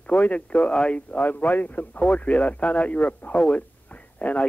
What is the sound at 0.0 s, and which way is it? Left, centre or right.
A man's voice, left.